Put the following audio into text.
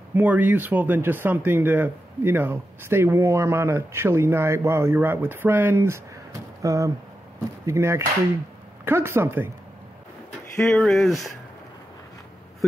More useful than just something to, you know, stay warm on a chilly night while you're out with friends. You can actually cook something. Here is the